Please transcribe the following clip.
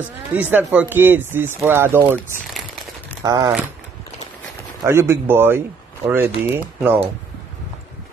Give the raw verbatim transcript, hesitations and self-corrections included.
This is not for kids. This is for adults. Ah. Are you big boy already? No.